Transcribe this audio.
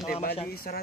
Hindi, bali sarado.